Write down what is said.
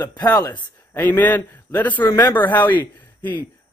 The palace. Amen. Let us remember how he